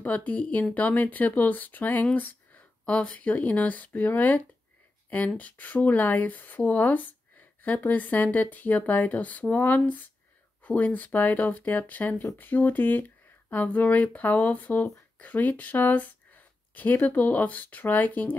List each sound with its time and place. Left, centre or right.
0.0 s speech: left
2.1 s a sound: left
2.8 s speech: centre
5.4 s speech: left